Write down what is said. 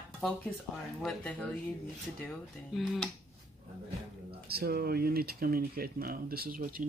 Focus on what the hell you need to do, then. So you need to communicate now. This is what you